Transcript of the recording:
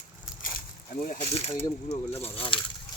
আমি ওই হাত দিয়ে ভাঙিলাম, গুঁড়ো করলাম, আর হবে।